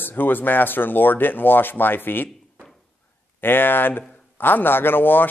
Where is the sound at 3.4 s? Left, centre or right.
Left.